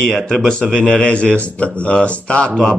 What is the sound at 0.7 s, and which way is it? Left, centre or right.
Speech, left.